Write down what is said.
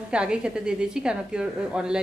ওকে আগেই খেতে দিয়ে দিয়েছি, কেন কি অনলাইন।